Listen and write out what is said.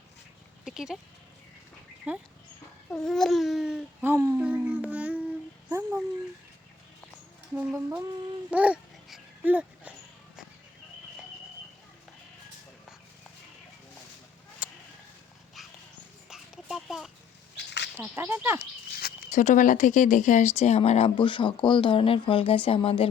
কি রে? হ্যাঁ, হাম হাম হাম বুম বুম। Tata tata. ছোটোবেলা থেকেই দেখে আসছি আমার আব্বু সকল ধরনের ফল গাছে আমাদের।